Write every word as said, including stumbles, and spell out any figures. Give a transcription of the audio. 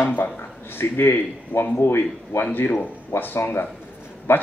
Ambak, Sigei, Wambui, Wanjiru, Wasonga.